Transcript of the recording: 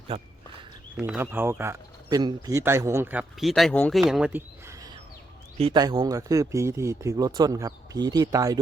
ครับ นี่มาเผากะเป็นผีตายโหงครับ ผีตายโหงคือหยังวะติ ผีตายโหงก็คือผีที่ถืกรถชนครับ ผีที่ตาย